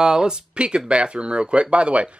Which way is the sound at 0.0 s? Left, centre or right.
Right.